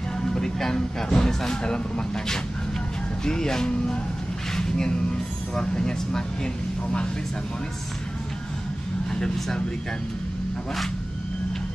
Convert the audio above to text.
Memberikan keharmonisan dalam rumah tangga. Jadi yang ingin keluarganya semakin romantis, harmonis, Anda bisa berikan apa?